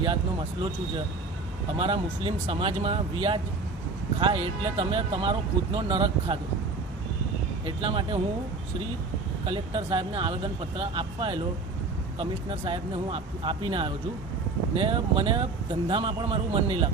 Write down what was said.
વ્યાજનો મસલો શું છે? અમારા મુસ્લિમ સમાજમાં વ્યાજ ખાય એટલે તમે તમારો ખુદનો નરક ખાધો. એટલા માટે હું શ્રી કલેક્ટર સાહેબને આવેદનપત્ર આપવા આવેલો, કમિશનર સાહેબને હું આપીને આવ્યો છું ને મને ધંધામાં પણ મારું મન નહીં લાગતું.